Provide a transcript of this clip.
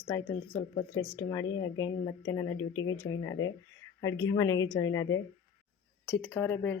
ಸುಸ್ತಾಯಿತು ಅಂತ ಸ್ವಲ್ಪ ಹೊತ್ತು ರೆಸ್ಟ್ ಮಾಡಿ ಅಗೈನ್ ಮತ್ತೆ ನನ್ನ ಡ್ಯೂಟಿಗೆ ಜಾಯ್ನ್ ಆದೆ, ಅಡುಗೆ ಮನೆಗೆ ಜಾಯ್ನ್ ಆದೆ. ಚಿತ್ಕವರೆ ಬೇಳೆ.